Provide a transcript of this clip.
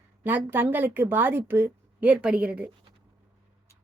தங்களுக்கு பாதிப்பு ஏற்படுகிறது.